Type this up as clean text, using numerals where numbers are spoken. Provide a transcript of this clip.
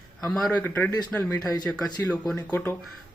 અમારો એક ટ્રેડિશનલ મીઠાઈ છે કચ્છી લોકોની કોટો.